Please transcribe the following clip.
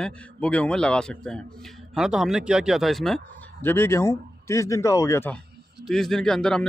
हैं वो गेहूँ में लगा सकते हैं, है ना। तो हमने क्या किया था इसमें, जब ये गेहूँ 30 दिन का हो गया था, 30 दिन के अंदर हमने।